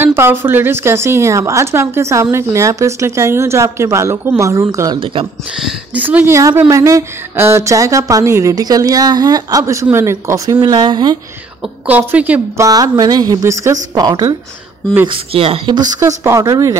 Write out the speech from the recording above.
And powerful ladies, कैसी हैं आप? आज मैं आपके सामने एक नया पेस्ट लेके आई हूँ जो आपके बालों को महरून कलर देगा, जिसमें कि यहाँ पे मैंने चाय का पानी रेडी कर लिया है। अब इसमें मैंने कॉफ़ी मिलाया है और कॉफ़ी के बाद मैंने hibiscus powder mix किया है। हिबिस्कस पाउडर भी।